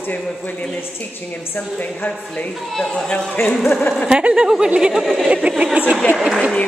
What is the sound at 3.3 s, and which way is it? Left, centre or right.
Speech, left.